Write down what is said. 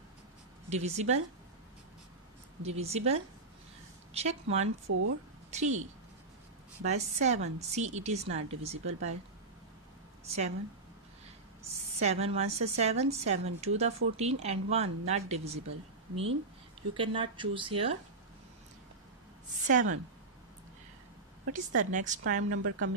Divisible? Divisible? Check 1, 4, 3 by 7. See, it is not divisible by 7. 7 1 the 7, 7 2 the 14 and 1 not divisible. Mean you cannot choose here 7. What is the next prime number coming?